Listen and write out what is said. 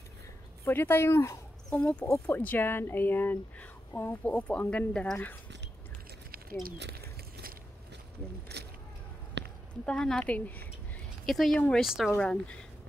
Pwede tayong umupo-upo dyan. Ayan. Umupo-upo. Ang ganda. Ayan. Ayan. Puntahan natin. Ito yung restaurant.